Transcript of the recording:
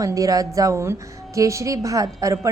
मंदिरात जाऊन केशरी भात अर्पण.